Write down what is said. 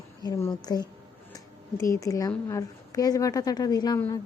এর মধ্যে দিয়ে দিলাম। আর পেঁয়াজ বাটাটা দিলাম না।